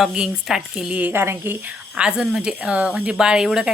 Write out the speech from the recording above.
Blogging start केली आहे, कारण की अजून म्हणजे बाळ एवढं काय.